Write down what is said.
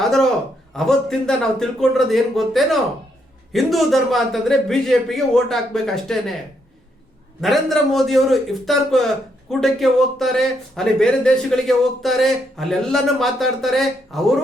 ಆದರೂ ಅವತ್ತಿಂದ ನಾವು ತಿಳ್ಕೊಂಡಿರೋದು ಏನ್ ಗೊತ್ತೇನೋ? ಹಿಂದೂ ಧರ್ಮ ಅಂತಂದ್ರೆ ಬಿಜೆಪಿಗೆ ಓಟ್ ಹಾಕ್ಬೇಕು ಅಷ್ಟೇನೆ. ನರೇಂದ್ರ ಮೋದಿಯವರು ಇಫ್ತಾರ್ ಕೂಟಕ್ಕೆ ಹೋಗ್ತಾರೆ, ಅಲ್ಲಿ ಬೇರೆ ದೇಶಗಳಿಗೆ ಹೋಗ್ತಾರೆ, ಅಲ್ಲೆಲ್ಲನೂ ಮಾತಾಡ್ತಾರೆ. ಅವರು.